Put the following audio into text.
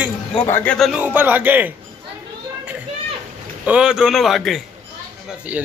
वो भाग गए तनु, ऊपर भाग गए। ओ दोनों भाग गए। बस ये।